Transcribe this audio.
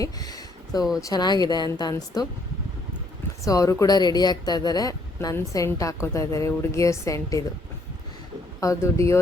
So ಚೆನ್ನಾಗಿದೆ ಅಂತ ಅನಿಸ್ತು. ಸೊ ಅವರು ಕೂಡ ರೆಡಿ ಆಗ್ತಾ ಇದ್ದಾರೆ. ನನ್ನ ಸೆಂಟ್ ಹಾಕೋತಾ ಇದ್ದಾರೆ, ಹುಡುಗಿಯರ ಸೆಂಟ್ ಇದು. ಅವ್ರದ್ದು ಡಿಯೋ.